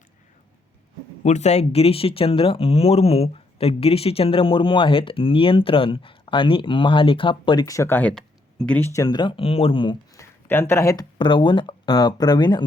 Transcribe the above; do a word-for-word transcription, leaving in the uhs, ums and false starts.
पुढचा आहे गिरीशचंद्र मुर्मू. तर गिरीशचंद्र मुर्मू आहेत नियंत्रण आणि महालेखा परीक्षक आहेत गिरीशचंद्र मुर्मू. त्यानंतर आहेत प्रवीण प्रवीण.